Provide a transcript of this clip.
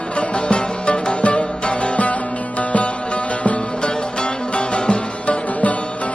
(no speech)